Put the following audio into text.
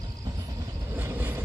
(no speech)